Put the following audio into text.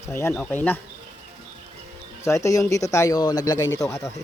So ayan, okay na. So ito yung dito tayo naglagay nitong ato.